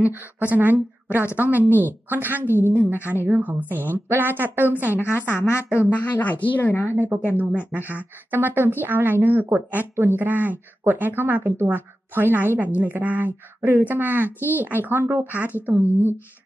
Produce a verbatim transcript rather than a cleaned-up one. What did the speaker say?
เพราะฉะนั้นเราจะต้อง manage ค่อนข้างดีนิดนึงนะคะ ในเรื่องของแสง เวลาจะเติมแสงนะคะ สามารถเติมได้หลายที่เลยนะ ในโปรแกรม Nomad นะคะ จะมาเติมที่ Outliner กด Add ตัวนี้ก็ได้ กด Add เข้ามาเป็นตัว Point Light แบบนี้เลยก็ได้ หรือจะมาที่ไอคอนรูปพระอาทิตย์ตรงนี้